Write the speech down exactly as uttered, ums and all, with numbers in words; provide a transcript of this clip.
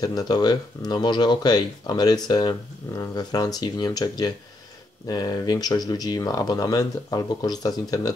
Internetowych. No może okej, w Ameryce, we Francji, w Niemczech, gdzie większość ludzi ma abonament albo korzysta z internetu.